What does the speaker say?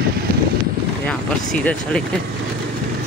यहाँ पर सीधे चलेंगे।